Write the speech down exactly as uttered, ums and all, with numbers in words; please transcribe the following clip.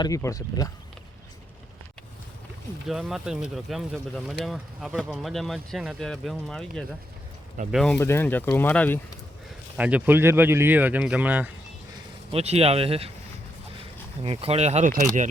મારવી પડશે પહેલાં. જય માતાજી મિત્રો, કેમ છે બધા મજામાં? આપણે પણ મજામાં જ છે ને. અત્યારે ભેહુંમાં આવી ગયા હતા. ભેહું બધે ને ચકરું મારાવી. આજે ફૂલઝેર બાજુ લઈ આવ્યા, કેમ કે હમણાં ઓછી આવે છે, ખડે સારું થાય છે.